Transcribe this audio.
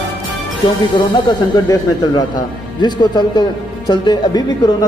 क्योंकि कोरोना का संकट देश में चल रहा था, जिसको चलते चलते अभी भी कोरोना।